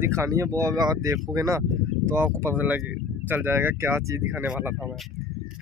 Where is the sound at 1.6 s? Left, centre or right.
Right.